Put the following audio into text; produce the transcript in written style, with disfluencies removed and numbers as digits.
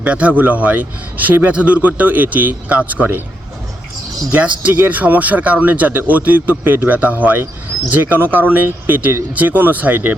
ব্যথাগুলো হয় সেই ব্যথা দূর করতেও এটি কাজ করে। গ্যাস্ট্রিকের সমস্যার কারণে যাদের অতিরিক্ত পেট ব্যথা হয়, যে কোনো কারণে পেটের যে কোনো সাইডে।